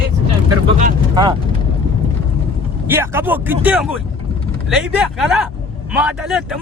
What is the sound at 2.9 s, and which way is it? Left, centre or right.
Speech, centre.